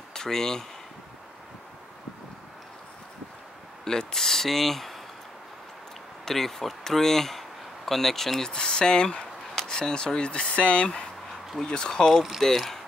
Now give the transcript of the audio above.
3. Let's see. 3 for 3. Connection is the same. Sensor is the same. We just hope the